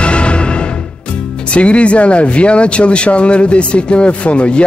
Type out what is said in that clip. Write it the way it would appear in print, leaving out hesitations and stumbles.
Sevgili izleyenler, Viyana Çalışanları Destekleme Fonu.